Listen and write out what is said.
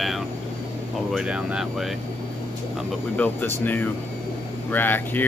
Down, all the way down that way. But we built this new rack here.